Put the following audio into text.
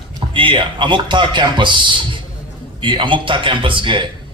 ಈ ಅಮುಕ್ತ ಕ್ಯಾಂಪಸ್ಗೆ.